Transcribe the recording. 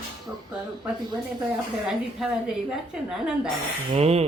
કોક કરોડપતિ બને તો આપણે રાજી થવા જેવી વાત છે ને, આનંદ આવે.